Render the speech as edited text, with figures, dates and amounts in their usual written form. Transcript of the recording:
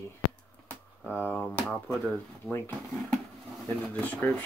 I'll put a link in the description.